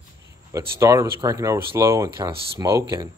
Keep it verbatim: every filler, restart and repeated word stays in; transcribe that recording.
But starter was cranking over slow and kind of smoking.